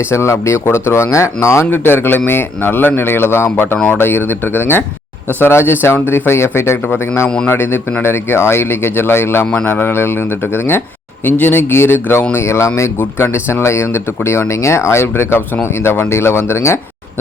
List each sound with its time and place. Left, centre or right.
0.1 s a man's voice: left
6.8 s a man's voice: centre; by 16.8 s left